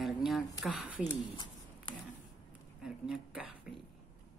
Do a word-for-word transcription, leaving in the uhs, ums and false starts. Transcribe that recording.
Mereknya Kahfi ya, mereknya Kahfi.